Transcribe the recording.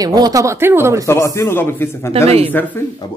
هو طبقتين و double face. طبقتين و double face يا فندم. ده المسرفل أبو.